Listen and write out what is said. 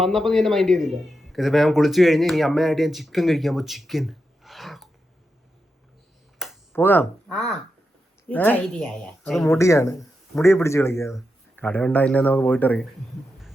വന്നപ്പോൾ നീ എന്നെ മൈൻഡ് ചെയ്തില്ല. ഇപ്പൊ ഞാൻ കുളിച്ചു കഴിഞ്ഞ് ഇനി അമ്മയായിട്ട് ഞാൻ ചിക്കൻ കഴിക്കാൻ പോകും. ചിക്കൻ പോകാം. ആ, ഈ ചൈരിയായ. അത് മുടിയാണ്, മുടിയെ പിടിച്ച് കളിക്കാതെ. കടയുണ്ടായില്ല, നമുക്ക് പോയിട്ട് ഇറങ്ങി.